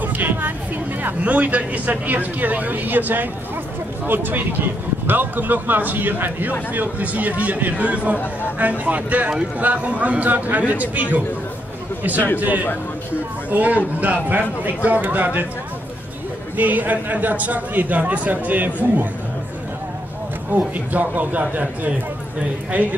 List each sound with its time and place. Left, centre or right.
0.0 s a sound: right
1.2 s speech: right
16.5 s speech: right
20.5 s speech: right